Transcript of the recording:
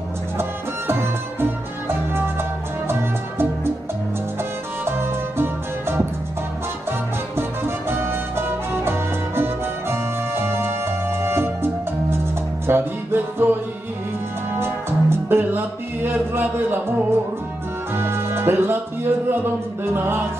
Caribe soy, de la tierra del amor, de la tierra donde nace.